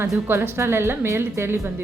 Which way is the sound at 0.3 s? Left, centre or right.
Right.